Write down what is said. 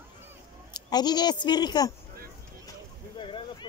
Айде, де свириха.